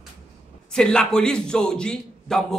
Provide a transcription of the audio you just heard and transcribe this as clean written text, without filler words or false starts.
Se lapolis zordi dan